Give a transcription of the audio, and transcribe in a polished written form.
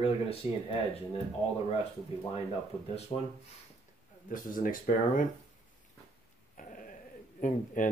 Really going to see an edge, and then all the rest will be lined up with this one. This is an experiment, and